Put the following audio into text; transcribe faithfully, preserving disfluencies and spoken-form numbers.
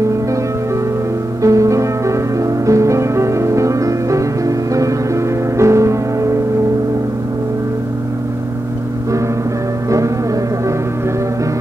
(no speech)